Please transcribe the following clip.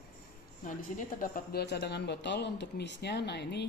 Nah, di sini terdapat dua cadangan botol untuk mistnya. Nah, ini